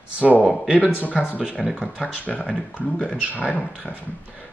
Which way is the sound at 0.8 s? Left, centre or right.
Left.